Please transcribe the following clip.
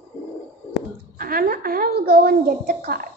And I will go and get the cart.